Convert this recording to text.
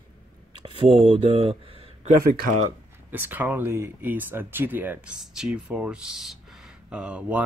For the graphic card, it's currently is a GTX GeForce.